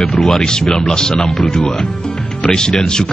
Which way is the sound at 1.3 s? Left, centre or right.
Centre.